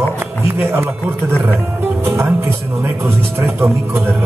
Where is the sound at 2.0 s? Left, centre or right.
Right.